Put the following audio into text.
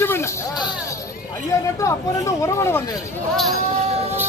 ஐயா நட்டு அப்ப ரெண்டு உறவன வந்தேன்.